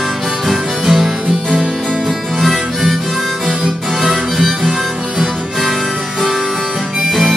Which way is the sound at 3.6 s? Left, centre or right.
Centre.